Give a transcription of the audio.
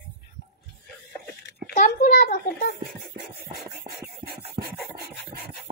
Tampula pakto.